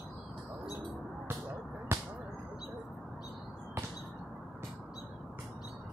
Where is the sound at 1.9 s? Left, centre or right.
Right.